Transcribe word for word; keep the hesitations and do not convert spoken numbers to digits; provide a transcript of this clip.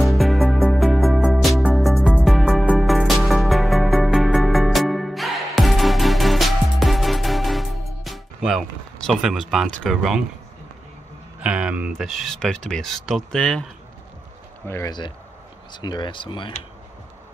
Well, something was bound to go wrong. Um, there's supposed to be a stud there. Where is it? It's under here somewhere.